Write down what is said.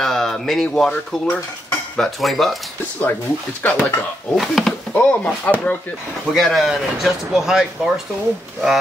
Mini water cooler, about 20 bucks. This is like, it's got like a open, oh my, I broke it. We got an adjustable height bar stool.